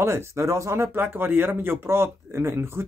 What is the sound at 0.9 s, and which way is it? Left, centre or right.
Speech, right.